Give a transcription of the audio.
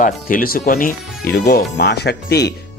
తెలుసుకొని, ఇదిగో మా శక్తి.